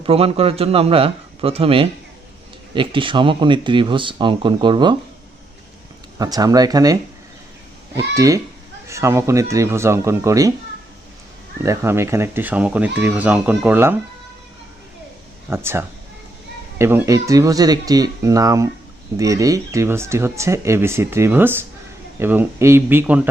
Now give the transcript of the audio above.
প্রমাণ করার জন্য আমরা প্রথমে একটি সমকোণী ত্রিভুজ অঙ্কন করব। আচ্ছা, আমরা এখানে একটি সমকোণী ত্রিভুজ অঙ্কন করি। দেখো, আমি এখানে একটি সমকোণী ত্রিভুজ অঙ্কন করলাম। আচ্ছা, এবং এই ত্রিভুজের একটি নাম দিয়ে দিই। ত্রিভুজটি হচ্ছে এবিসি ত্রিভুজ এবং এই বি কোণটা।